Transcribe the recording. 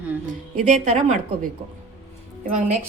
ಇದೇ ಥರ ಮಾಡ್ಕೋಬೇಕು. ಇವಾಗ ನೆಕ್ಸ್ಟ್.